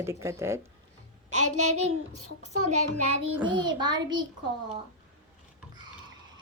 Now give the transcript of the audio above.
Dikkat et. Ellerin soksan ellerini Barbiko.